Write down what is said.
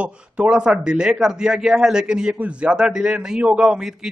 थोड़ा सा डिले कर दिया गया है, लेकिन ये कुछ ज़्यादा डिले नहीं होगा। उम्मीद की।